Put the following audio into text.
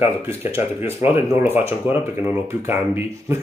Caso più schiacciate più esplode, non lo faccio ancora perché non ho più cambi.